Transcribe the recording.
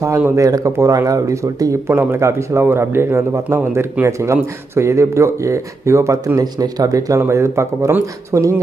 Song வந்து எடுக்க போகிறாங்க அப்படின்னு சொல்லிட்டு இப்போ நம்மளுக்கு அஃபிஷியலாக ஒரு அப்டேட் வந்து பார்த்தோன்னா வந்திருக்குங்க வச்சுங்களா. ஸோ எது எப்படியோ லியோ பார்த்து நெக்ஸ்ட் அப்டேட்லாம் நம்ம எதிர்பார்க்க போகிறோம். ஸோ நீங்கள்